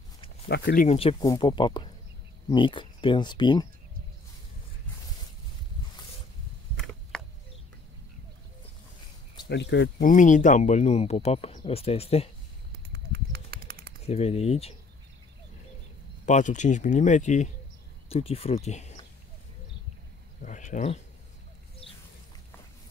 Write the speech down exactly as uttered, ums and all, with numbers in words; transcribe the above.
La curling încep cu un pop-up mic pe un spin. Adică un mini dumbbell, nu un pop-up. Ăsta este. Se vede aici. patru cinci milimetri, tutti frutti. Așa.